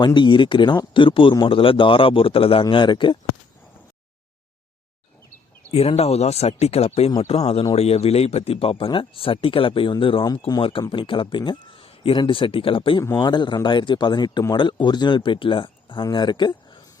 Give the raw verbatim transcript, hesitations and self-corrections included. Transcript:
வண்டி இருக்கிற இடம் திருப்பூர் மாவட்டத்தில் தாராபுரத்தில் தாங்க இருக்குது. இரண்டாவதாக சட்டி கலப்பை மற்றும் அதனுடைய விலை பற்றி பார்ப்பேங்க. சட்டி கலப்பை வந்து ராம்குமார் கம்பெனி கலப்பைங்க. இரண்டு சட்டி கலப்பை, மாடல் ரெண்டாயிரத்தி பதினெட்டு மாடல், ஒரிஜினல் பெட்டில் அங்கே இருக்குது.